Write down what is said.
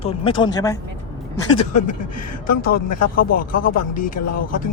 ทนไม่ทนใช่ไหม ไม่ทน ต้องทนนะครับเขาบอกเขาก็หวังดีกับเราเขาถึง